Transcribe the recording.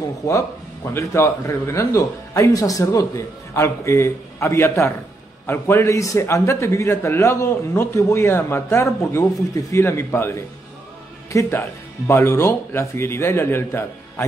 Con Joab, cuando él estaba reordenando, hay un sacerdote, Abiatar, al cual le dice: andate a vivir a tal lado, no te voy a matar porque vos fuiste fiel a mi padre. ¿Qué tal? Valoró la fidelidad y la lealtad.